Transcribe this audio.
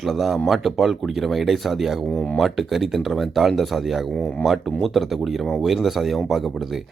தான் மாட்டுப்பால் குடிக்கிறவன் இடை சாதியாகவும், மாட்டு கறி தின்றவன் தாழ்ந்த சாதியாகவும், மாட்டு மூத்திரத்தை குடிக்கிறவன் உயர்ந்த சாதியாகவும் பார்க்கப்படுது.